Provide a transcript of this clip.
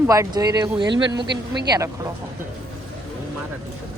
વાટ જોઈ રહ્યો હું. હેલ્મેટ મૂકીને તમે ક્યાં રખડો છો? હું મારા.